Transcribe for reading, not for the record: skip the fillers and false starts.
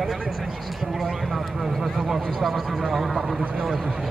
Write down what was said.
Velice nízký průlet nad vzletovou a přistávací dráhou pardubického letiště.